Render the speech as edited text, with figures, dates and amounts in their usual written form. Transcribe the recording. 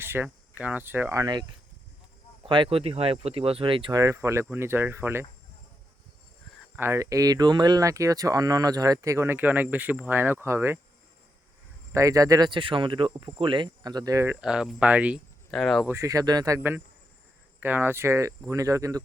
কারণ হচ্ছে অনেক ক্ষয়ক্ষতি হয় প্রতি বছর এই ঝড়ের ফলে, ঘূর্ণিঝড়ের ফলে। আর এই রুমেল নাকি হচ্ছে অন্য অন্য ঝড়ের থেকে নাকি অনেক বেশি ভয়ানক হবে। তাই যাদের হচ্ছে সমুদ্র উপকূলে যাদের বাড়ি, তারা অবশ্যই সাবধানে থাকবেন, কারণ হচ্ছে ঘূর্ণিঝড় কিন্তু।